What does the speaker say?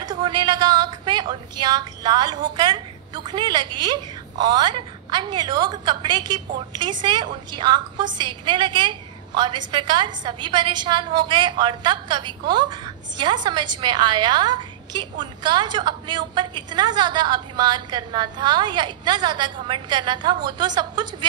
होने लगा आंख में, उनकी आंख लाल होकर दुखने लगी और अन्य लोग कपड़े की पोटली से उनकी आंख को सेकने लगे और इस प्रकार सभी परेशान हो गए। और तब कवि को यह समझ में आया कि उनका जो अपने ऊपर इतना ज्यादा अभिमान करना था या इतना ज्यादा घमंड करना था, वो तो सब कुछ।